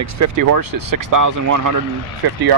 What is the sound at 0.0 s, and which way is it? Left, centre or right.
Speech, right.